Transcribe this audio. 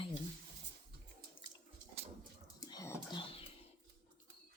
Ayun. Ayan.